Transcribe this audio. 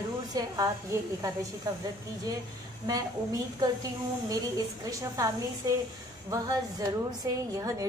ज़रूर से आप ये एकादशी का व्रत कीजिए। मैं उम्मीद करती हूँ मेरी इस कृष्ण फैमिली से वह ज़रूर से यह।